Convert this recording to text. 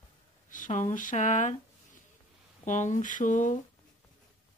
সংসার, কংস।